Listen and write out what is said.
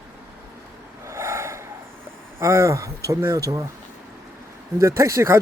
아유, 좋네요, 좋아. 이제 택시.